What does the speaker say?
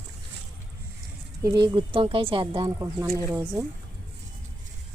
ఇవి గుత్తొంకాయ చేద్దాం అనుకుంటున్నాను ఈరోజు.